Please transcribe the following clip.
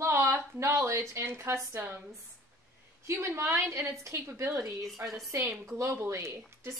Law, knowledge, and customs. Human mind and its capabilities are the same globally.